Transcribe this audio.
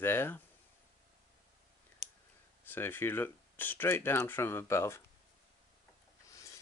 There. So if you look straight down from above,